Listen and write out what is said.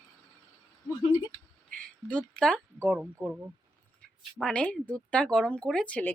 মানে দুধটা গরম করব, মানে দুধটা গরম করে ছেলে।